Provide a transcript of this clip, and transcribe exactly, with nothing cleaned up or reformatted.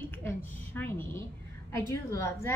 And shiny. I do love that.